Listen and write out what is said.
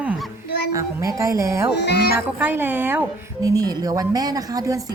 เดือน ของแม่ใกล้แล้ว ของมินดาก็ใกล้แล้ว นี่นี่เหลือวันแม่นะคะ เดือน